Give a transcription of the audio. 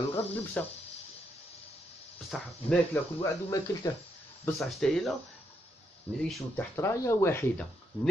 الغرب لبسه، بصح ماكله كل واحد وماكلته، بصح شتايلا نعيشوا تحت رايه واحدة.